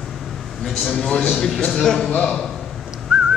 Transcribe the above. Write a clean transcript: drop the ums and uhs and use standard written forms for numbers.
Make some noise if you're still in love.